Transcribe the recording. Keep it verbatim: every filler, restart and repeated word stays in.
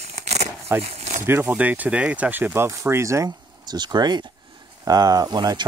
I, it's a beautiful day today. It's actually above freezing. This is great. Uh, when I